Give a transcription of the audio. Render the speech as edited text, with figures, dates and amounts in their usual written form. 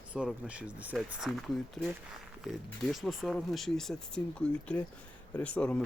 40 на 60 стінкою 3, дишло 40 на 60 стінкою 3. Ресору ми